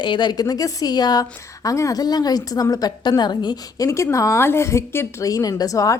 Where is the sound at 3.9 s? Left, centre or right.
Left.